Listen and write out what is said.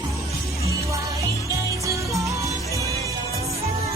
ไม่ว่ายังไงจะลอง